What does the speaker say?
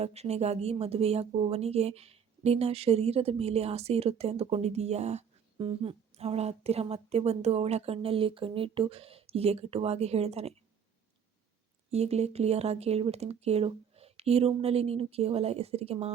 ರಕ್ಷಣೆಗಾಗಿ ಮದುವೆಯಾಗುವವನಿಗೆ ನಿನ್ನ ಶರೀರದ ಮೇಲೆ ಆಸೆ ಇರುತ್ತೆ ಅಂದುಕೊಂಡಿದ್ದೀಯಾ? ಅವಳ ಹತ್ತಿರ ಮತ್ತೆ ಬಂದು ಅವಳ ಕಣ್ಣಲ್ಲಿ ಕಣ್ಣಿಟ್ಟು ಹೀಗೆ ಕಟುವಾಗಿ ಹೇಳ್ತಾನೆ. ಈಗಲೇ ಕ್ಲಿಯರ್ ಆಗಿ ಹೇಳ್ಬಿಡ್ತೀನಿ ಕೇಳು. ಈ ರೂಮ್ನಲ್ಲಿ ನೀನು ಕೇವಲ ಹೆಸರಿಗೆ.